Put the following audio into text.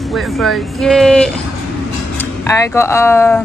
Waiting for our gate. I got a